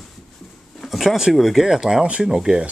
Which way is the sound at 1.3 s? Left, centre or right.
Centre.